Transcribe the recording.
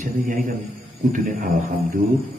Jane yai kan kudune alhamdulillah.